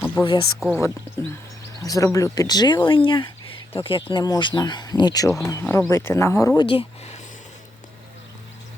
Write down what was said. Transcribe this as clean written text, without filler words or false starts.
Обов'язково зроблю підживлення, так як не можна нічого робити на городі.